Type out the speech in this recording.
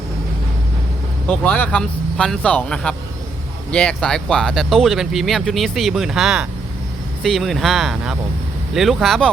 600กับคำ1,200นะครับ แยกซ้ายขวาแต่ตู้จะเป็นพรีเมียมชุดนี้ 45,000 45,000นะครับผมหรือลูกค้าบอก